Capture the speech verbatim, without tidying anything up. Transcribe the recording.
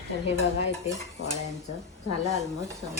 तर हे बघा, इथे पोळ्यांचं झालं ऑलमोस्ट.